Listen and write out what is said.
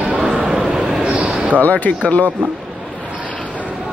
Collar ठीक कर लो अपना।